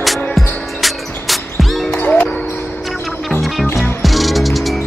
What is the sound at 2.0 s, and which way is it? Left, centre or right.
Music, left.